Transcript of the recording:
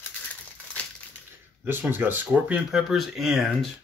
This one's got scorpion peppers and